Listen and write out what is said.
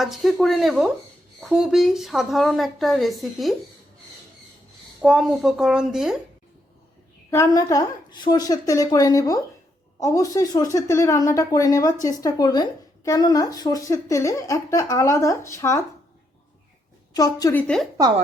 আজকে করে নেব খুবই সাধারণ একটা রেসিপি, কম উপকরণ দিয়ে। রান্নাটা সর্ষের তেলে করে নেব। অবশ্যই সর্ষের তেলে রান্নাটা করে নেবার চেষ্টা করবেন, কেননা সর্ষের তেলে একটা আলাদা স্বাদ চচ্চড়িতে পাওয়া।